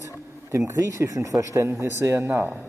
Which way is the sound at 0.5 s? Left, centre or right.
Right.